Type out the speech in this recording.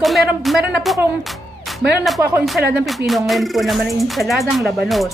Kung meron na po ako ensaladang pipino, ngayon po naman ang ensaladang labanos.